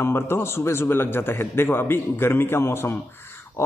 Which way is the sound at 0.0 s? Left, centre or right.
Left.